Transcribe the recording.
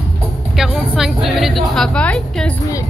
45 minutes de travail, 15.